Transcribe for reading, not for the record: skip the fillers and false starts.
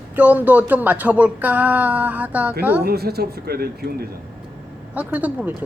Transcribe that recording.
좀 더 좀 맞춰볼까 하다가 근데 오늘 세차 없을 거야. 내일 비 온대잖아. 아, 그래도 모르죠.